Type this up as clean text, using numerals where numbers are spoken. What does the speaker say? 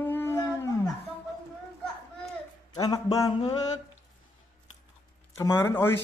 Enak banget. Kemarin Oishi.